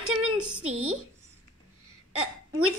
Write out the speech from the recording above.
Vitamin C with.